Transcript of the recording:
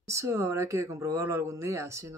Eso habrá que comprobarlo algún día, siendo